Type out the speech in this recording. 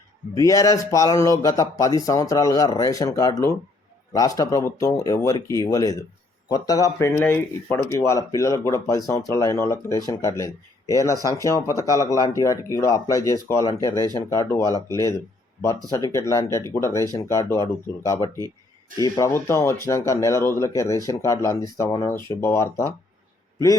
BRS పాలనలో గత 10 సంవత్సరాలుగా రేషన్ కార్డులు రాష్ట్ర ప్రభుత్వం ఎవ్వరికీ ఇవ్వలేదు. కొత్తగా పెళ్ళై ఇప్పటికి వాళ్ళ పిల్లలకు కూడా 10 సంవత్సరాలు అయిన వాళ్ళకి రేషన్ కార్డు లేదు. ఏదైనా సంక్షేమ పథకాలకు లాంటి వాటికి కూడా అప్లై చేసుకోవాలంటే రేషన్ కార్డు వాళ్ళకి లేదు. బర్త్ సర్టిఫికేట్ లాంటి వాటికి కూడా రేషన్ కార్డు అడుగుతున్నారు. కాబట్టి ఈ ప్రభుత్వం వచ్చినాక నెల రోజులకే రేషన్ కార్డులు అందిస్తామన్న శుభవార్త. ప్లీజ్.